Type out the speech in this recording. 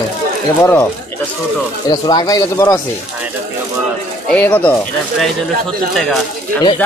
এটা বড়, এটা ছোট, এটা ছোট, আগে এটা তো বড় আছে। হ্যাঁ, এটা থেকে বড় আছে। এই কত? এটা প্রাইস হলো 70 টাকা।